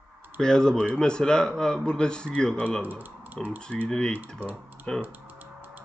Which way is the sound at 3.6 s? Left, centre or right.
Centre.